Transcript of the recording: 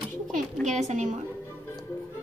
She can't get us anymore.